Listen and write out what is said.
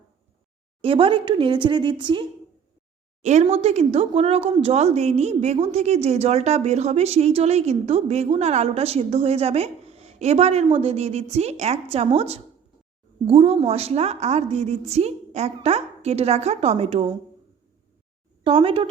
এবার একটু নেড়েচেড়ে দিচ্ছি। এর মধ্যে কিন্তু কোনো রকম জল দেইনি, বেগুন থেকে যে জলটা বের হবে সেই জলেই কিন্তু বেগুন আর আলুটা সেদ্ধ হয়ে যাবে। এবার এর মধ্যে দিয়ে দিচ্ছি 1 চামচ গুঁড়ো মশলা আর দিয়ে দিচ্ছি একটা কেটে রাখা টমেটো। টমেটোটা।